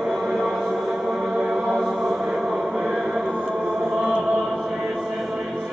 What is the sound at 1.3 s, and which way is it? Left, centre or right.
Music, centre.